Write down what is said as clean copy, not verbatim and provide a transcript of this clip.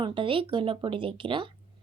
ఉంటుంది గొల్లపూడి దగ్గర.